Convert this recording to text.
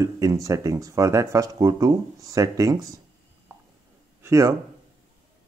In settings. For that, first go to settings. Here